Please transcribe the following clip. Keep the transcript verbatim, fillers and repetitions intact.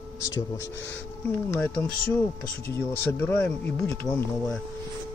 Стерлась. Ну, на этом все. По сути дела, собираем, и будет вам новая.